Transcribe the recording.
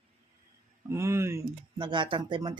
Nagatang tayo man.